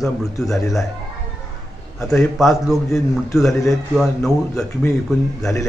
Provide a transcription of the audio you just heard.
मृत्यू झालेला आहे. आता हे 5 लोक जे मृत्यू झालेले आहेत किंवा 9 जखमी एकूण झालेले.